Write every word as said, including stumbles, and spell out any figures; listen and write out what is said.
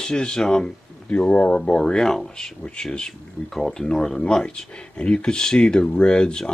This is um, the Aurora Borealis, which is, we call it the Northern Lights. And you could see the reds.